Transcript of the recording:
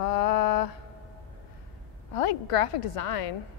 I like graphic design.